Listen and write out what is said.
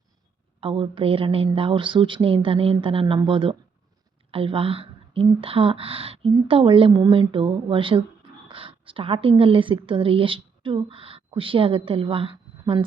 ಅವ್ರ ಪ್ರೇರಣೆಯಿಂದ, ಅವ್ರ ಸೂಚನೆಯಿಂದನೇ ಅಂತ ನಾನು ನಂಬೋದು ಅಲ್ವಾ? ಇಂಥ ಇಂಥ ಒಳ್ಳೆಯ ಮೂಮೆಂಟು ವರ್ಷದ ಸ್ಟಾರ್ಟಿಂಗಲ್ಲೇ ಸಿಕ್ತು ಅಂದರೆ ಎಷ್ಟು ಖುಷಿಯಾಗುತ್ತೆ ಅಲ್ವಾ ಮನ್ಸು.